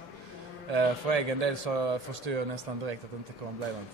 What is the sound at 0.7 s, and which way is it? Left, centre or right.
Speech, right.